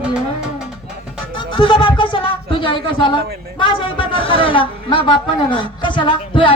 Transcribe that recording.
तुझा बाप कशाला? तुझी आई कशाला? माझ्या आई बाजार करायला. माझ्या बाप पण आहे ना. कशाला? तुझी.